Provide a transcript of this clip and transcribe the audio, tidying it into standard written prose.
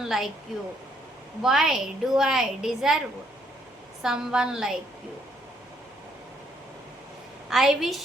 Like you? Why do I deserve someone like you? I wish.